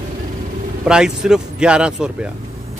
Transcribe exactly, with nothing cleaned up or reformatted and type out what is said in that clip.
Price सिर्फ ग्यारह सौ रुपया।